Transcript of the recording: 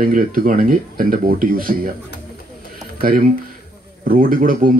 എത്തുകയാണെങ്കിൽ എന്റെ boat use ചെയ്യുക. കാര്യം റോഡിൽ കൂടെ പോകുമ്പോൾ.